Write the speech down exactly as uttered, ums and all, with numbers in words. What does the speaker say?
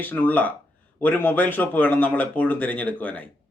ഉള്ള ഒരു mobile shop വേണം നമ്മൾ എപ്പോഴും തിരഞ്ഞെടുക്കുവാനായി.